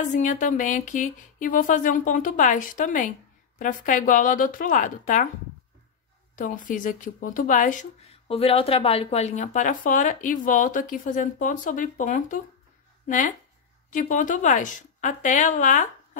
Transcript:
Casinha também aqui e vou fazer um ponto baixo também, pra ficar igual lá do outro lado, tá? Então, fiz aqui o ponto baixo, vou virar o trabalho com a linha para fora e volto aqui fazendo ponto sobre ponto, né, de ponto baixo, até lá.